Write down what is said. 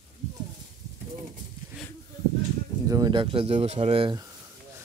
জমি ডাকলে জৈব সারে।